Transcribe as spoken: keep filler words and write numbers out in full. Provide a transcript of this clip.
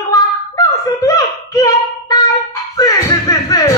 外，拢是伫个宫内。是是是是。